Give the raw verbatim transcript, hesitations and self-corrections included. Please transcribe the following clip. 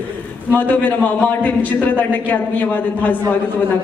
ಮತ್ತೊಮ್ಮೆ ನಮ್ಮ ಮಾರ್ಟಿನ್ ಚಿತ್ರತಂಡಕ್ಕೆ ಆತ್ಮೀಯವಾದಂತಹ ಸ್ವಾಗತವನ್ನ.